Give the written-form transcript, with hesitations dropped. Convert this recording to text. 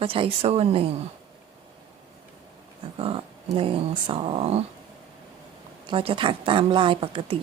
ก็ใช้โซ่หนึ่ง แล้วก็หนึ่งสอง เราจะถักตามลายปกติ